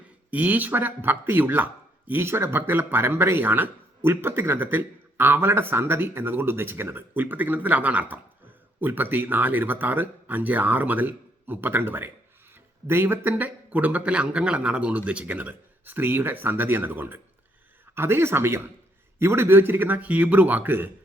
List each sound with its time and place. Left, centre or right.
0.3 s speech: right
13.3 s a man's voice: right